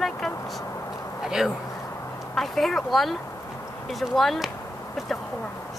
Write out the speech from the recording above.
Like goats? I do. My favorite one is the one with the horns.